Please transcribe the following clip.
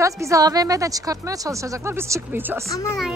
Bizi AVM'den çıkartmaya çalışacaklar. Biz çıkmayacağız. Aman.